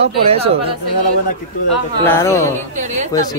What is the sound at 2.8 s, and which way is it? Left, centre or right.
Speech, right.